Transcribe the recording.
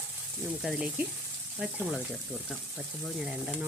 നമുക്കതിലേക്ക് പച്ചമുളക് ചേർത്ത് കൊടുക്കാം. പച്ചമുളക് ഞാൻ രണ്ടെണ്ണം.